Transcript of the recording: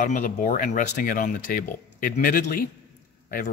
Bottom of the bore and resting it on the table. Admittedly, I have a